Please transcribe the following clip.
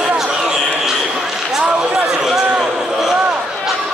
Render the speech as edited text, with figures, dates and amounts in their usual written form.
정예은님 3번 매트로 진행합니다.